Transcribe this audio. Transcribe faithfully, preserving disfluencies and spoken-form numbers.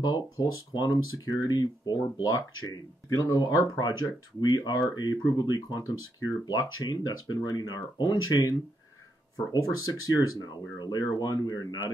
About post-quantum security for blockchain. If you don't know our project, we are a provably quantum secure blockchain that's been running our own chain for over six years now. We are a layer one. We are not